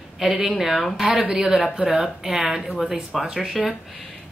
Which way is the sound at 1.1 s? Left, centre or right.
Right.